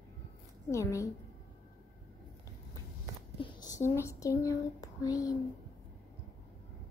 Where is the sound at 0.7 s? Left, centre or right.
Centre.